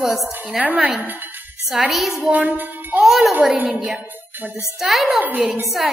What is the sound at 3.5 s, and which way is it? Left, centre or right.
Speech, right.